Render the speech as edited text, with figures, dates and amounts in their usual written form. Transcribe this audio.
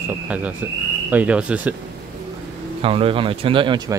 所拍摄是21644，看往瑞芳的全端用700。